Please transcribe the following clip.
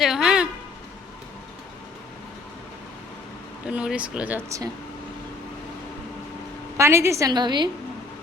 হ্যাঁ, তো নূর স্কুলে যাচ্ছে। পানি দিচ্ছেন ভাবি?